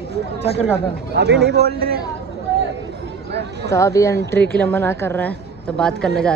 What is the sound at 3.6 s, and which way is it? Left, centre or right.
A woman's voice, centre.